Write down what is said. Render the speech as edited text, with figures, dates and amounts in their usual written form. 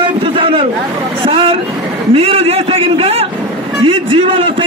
చూస్తా ఉన్నారు. సార్, మీరు చేస్తే కనుక ఈ జీవాలు వస్తాయి.